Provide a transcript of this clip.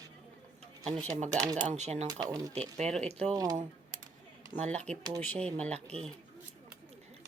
Ano siya, magaang-gaang siya ng kaunti. Pero ito, malaki po siya eh, malaki.